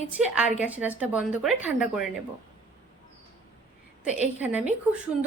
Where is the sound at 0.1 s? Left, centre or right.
Centre.